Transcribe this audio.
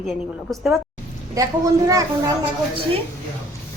বিরিয়ানিগুলো, বুঝতে পারছো? দেখো বন্ধুরা, এখন রান্না করছি।